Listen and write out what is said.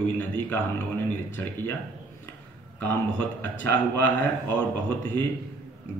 हुई नदी का हम लोगों ने निरीक्षण किया। काम बहुत अच्छा हुआ है और बहुत ही।